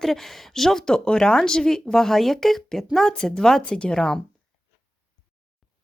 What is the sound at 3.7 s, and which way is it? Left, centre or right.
Speech, left.